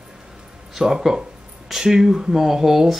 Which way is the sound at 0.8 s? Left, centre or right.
Centre.